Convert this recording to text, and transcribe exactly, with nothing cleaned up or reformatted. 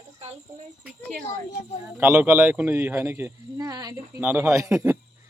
কালো কালো কলাই কোনো ই হয় নাকি? না, এটা নাড়ু হয়।